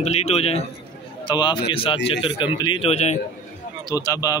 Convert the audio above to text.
Complete हो जाएं, तवाफ़ के साथ चक्कर कंप्लीट हो जाएं, तो तब आप।